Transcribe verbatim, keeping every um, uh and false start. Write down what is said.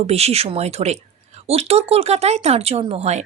বেশি সময় ধরে। উত্তর কলকাতায় তার জন্ম হয়।